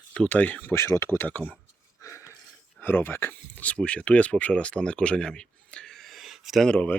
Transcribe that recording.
Tutaj po środku taką rowek. Spójrzcie, tu jest poprzerastane korzeniami. W ten rowek.